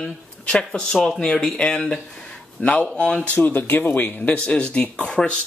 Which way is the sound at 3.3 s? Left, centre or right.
Left.